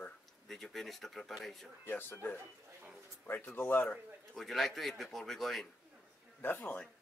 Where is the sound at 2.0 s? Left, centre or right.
Left.